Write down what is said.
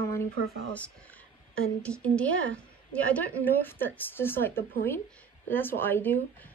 Outlining profiles. And yeah, I don't know if that's just like the point, but that's what I do.